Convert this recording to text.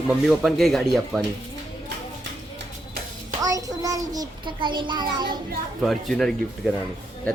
Mummy પપ્પાને કઈ ગાડી આપવાની? ફોર્ચ્યુનર ગિફ્ટ કરી લાવે. ફોર્ચ્યુનર ગિફ્ટ કરવાની.